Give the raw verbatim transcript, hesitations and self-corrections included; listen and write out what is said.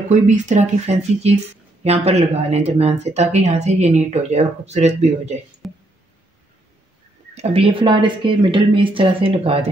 कोई भी इस तरह की फैंसी चीज़ यहाँ पर लगा लें दरमियान से, ताकि यहाँ से ये नीट हो जाए और ख़ूबसूरत भी हो जाए। अब ये फ्लावर इसके मिडल में इस तरह से लगा दें।